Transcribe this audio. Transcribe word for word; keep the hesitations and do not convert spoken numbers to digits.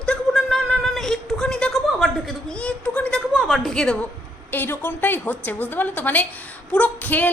দেখাবো না, না না না না, একটুখানি দেখাবো আবার ঢেকে দেবো, একটুখানি দেখাবো আবার ঢেকে দেবো, এইরকমটাই হচ্ছে, বুঝতে পারলে তো? মানে পুরো খেল।